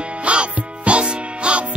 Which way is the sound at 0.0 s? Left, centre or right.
Right.